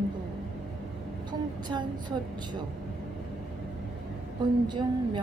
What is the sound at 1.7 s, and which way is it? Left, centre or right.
Speech, centre.